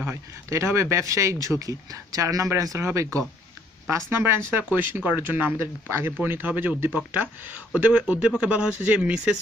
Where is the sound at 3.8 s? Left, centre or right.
Right.